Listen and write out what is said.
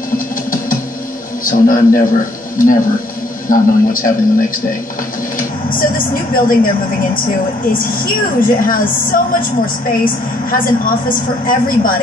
So now I'm never, never not knowing what's happening the next day. So this new building they're moving into is huge. It has so much more space, has an office for everybody.